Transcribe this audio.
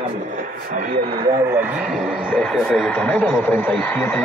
Había llegado allí este reggaetonero de 37.